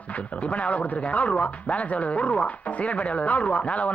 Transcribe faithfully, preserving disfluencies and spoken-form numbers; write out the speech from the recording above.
இப்போ நான் எவ்வளவு கொடுத்துருக்கேன்? நாலு ரூபா. பேலன்ஸ் எவ்வளவு? ஒரு ரூபா. சிகரெட் பாக்கெட் எவ்வளவு? நாலு ரூபா. நாலு.